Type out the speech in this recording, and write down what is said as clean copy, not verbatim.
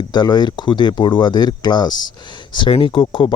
বিদ্যালয়ের খুদে পড়ুয়াদের ক্লাস। শ্রেণীকক্ষ।